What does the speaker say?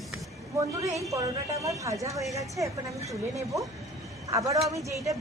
বন্ধুরা, এই পরোটাটা আমার ভাজা হয়ে গেছে, এখন আমি তুলে নেব। আবারও আমি যেইটা